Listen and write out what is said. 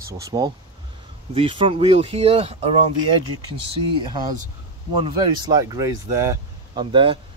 So small. The front wheel here, around the edge, you can see it has one very slight graze there and there.